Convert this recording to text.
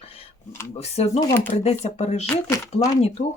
Все одно вам прийдеться пережити в плані того,